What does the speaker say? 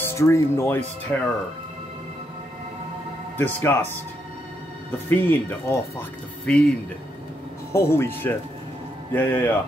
Extreme noise terror. Disgust. The Fiend. Oh, fuck, The Fiend. Holy shit. Yeah.